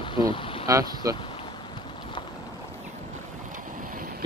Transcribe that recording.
No, S.